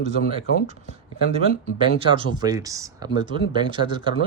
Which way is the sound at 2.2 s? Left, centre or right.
Centre.